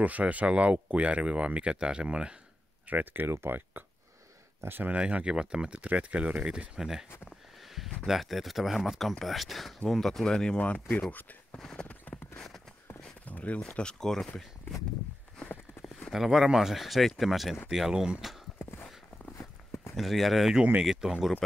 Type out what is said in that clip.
Turussa jossain Laukkujärvi, vaan mikä tää semmonen retkeilypaikka. Tässä menee ihan kivat tämmöiset retkeilyreitit menee. Lähtee tuosta vähän matkan päästä. Lunta tulee niin vaan pirusti. On Riuttaskorpi. Täällä on varmaan se 7 senttiä lunta. Ensin jäädä jumikin tuohon, kun rupeaa.